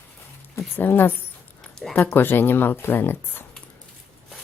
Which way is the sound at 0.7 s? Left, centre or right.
Left.